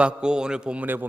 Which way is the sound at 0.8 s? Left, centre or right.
Right.